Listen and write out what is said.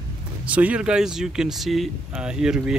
So here guys, you can see here we